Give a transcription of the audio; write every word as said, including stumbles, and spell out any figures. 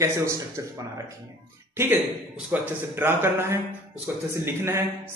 कैसे वो स्ट्रक्चर्स बना रखी हैं, ठीक है। उसको अच्छे से ड्रा करना है, उसको अच्छे से लिखना है।